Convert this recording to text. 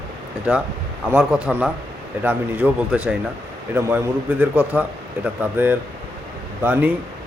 এটা আমার কথা না, এটা আমি নিজেও বলতে চাই না, এটা ময়মুরব্বীদের কথা, এটা তাদের বাণী।